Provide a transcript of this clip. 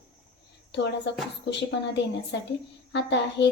थोडासा खुसखुशीपणा देण्यासाठी. आता हे.